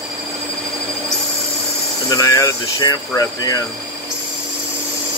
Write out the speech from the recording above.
And then I added the chamfer at the end.